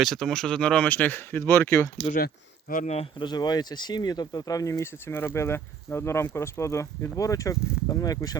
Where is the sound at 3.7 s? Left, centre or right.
Left.